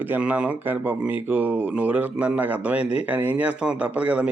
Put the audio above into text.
తిన్నాను. కానీ పాపం మీకు నోరుతుందని నాకు అర్థమైంది. కానీ ఏం చేస్తాం, తప్పదు కదా.